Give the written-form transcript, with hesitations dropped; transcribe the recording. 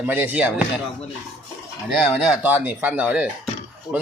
มาเลเซียมาเนี่ย มาเด้อ มาเด้อ ตอนนี้ฟันเอาเด้อ